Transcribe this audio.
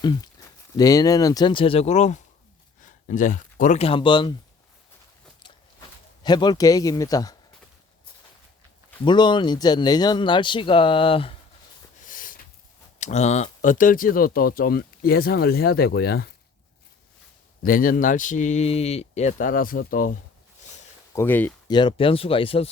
내년에는 전체적으로 이제 그렇게 한번 해볼 계획입니다. 물론 이제 내년 날씨가 어떨지도 또 좀 예상을 해야 되고요. 내년 날씨에 따라서 또 거기에 여러 변수가 있을